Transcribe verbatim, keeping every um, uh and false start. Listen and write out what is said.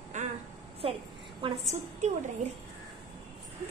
ஆ சரி, உன்னை சுற்றி விடுறேன் இரு.